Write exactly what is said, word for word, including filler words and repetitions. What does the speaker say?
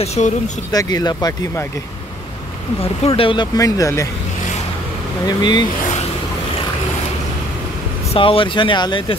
शोरूमसुद्धा गेला पाठीमागे. भरपूर डेव्हलपमेंट झाले. म्हणजे मी सहा वर्षाने आलं आहे ते.